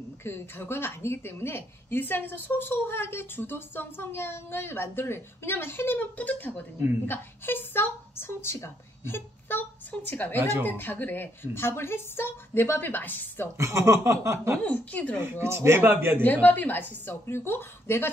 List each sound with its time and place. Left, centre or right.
0.2 s a woman's voice: left
13.6 s chuckle: right
14.6 s a woman's voice: left
15.2 s a man's voice: right
16.2 s a woman's voice: left